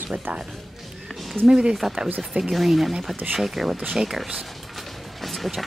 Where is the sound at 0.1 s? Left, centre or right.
Right.